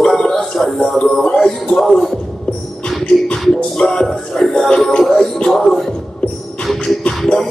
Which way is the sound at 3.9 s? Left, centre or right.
Centre.